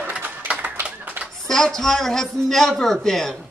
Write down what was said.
Satire has never been